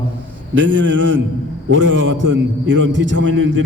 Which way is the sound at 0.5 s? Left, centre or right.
Right.